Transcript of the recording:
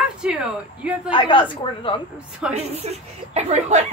Have to. You have to, like, I got squirted on. I'm sorry. Everyone.